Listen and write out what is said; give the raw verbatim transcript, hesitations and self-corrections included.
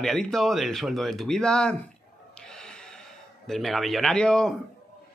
Asalariadito, del sueldo de tu vida, del megamillonario.